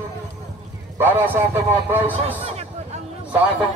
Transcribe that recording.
Para sa atong mga prizes sa atong.